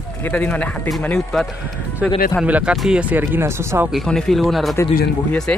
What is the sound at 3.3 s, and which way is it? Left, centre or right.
Speech, right.